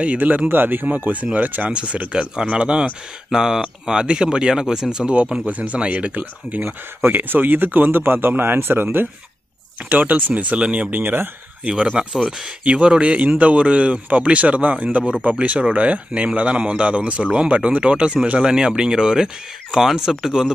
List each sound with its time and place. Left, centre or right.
0.0 s speech: right
1.7 s speech: right
3.3 s speech: centre
5.1 s speech: right
6.6 s speech: right
11.6 s speech: right